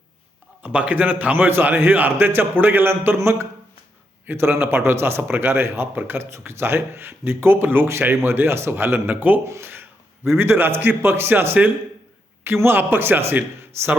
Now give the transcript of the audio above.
बाकीच्यांना थांबवायचं आणि हे अर्ध्याच्या पुढे गेल्यानंतर मग इतरांना पाठवायचा, असा प्रकार आहे. हा प्रकार चुकीचा आहे. निकोप लोकशाहीमध्ये असं व्हायला नको. विविध राजकीय पक्ष असेल किंवा अपक्ष असेल, सर्व.